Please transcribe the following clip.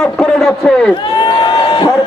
করে যাচ্ছে।